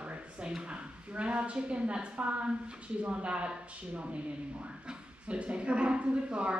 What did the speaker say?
At the same time. If you run out of chicken, that's fine. She's on a diet. She don't need any more. So take her back to the car.